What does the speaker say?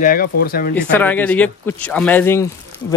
जाएगा 475 इस तरह के देखिए कुछ अमेजिंग।